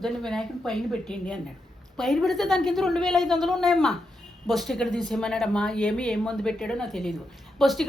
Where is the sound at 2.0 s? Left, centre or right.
Centre.